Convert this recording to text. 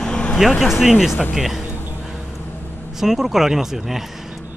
ピアキャスインでしたっけ。その頃からありますよね。